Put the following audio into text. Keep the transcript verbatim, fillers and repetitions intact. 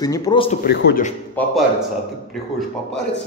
Ты не просто приходишь попариться, а ты приходишь попариться.